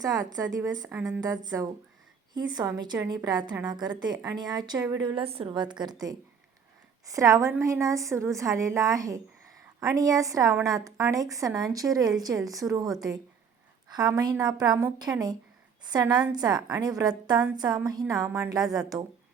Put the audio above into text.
आजचा दिवस आनंदात जाऊ ही स्वामीचरणी प्रार्थना करते आणि आजच्या व्हिडिओला सुरुवात करते. श्रावण महिना सुरू झालेला आहे आणि या श्रावणात अनेक सणांची रेलचेल सुरू होते. हा महिना प्रामुख्याने सणांचा आणि व्रतांचा महिना मानला जातो.